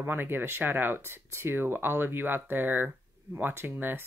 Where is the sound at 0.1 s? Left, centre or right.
Right.